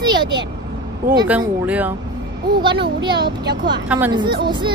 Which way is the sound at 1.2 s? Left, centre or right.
Centre.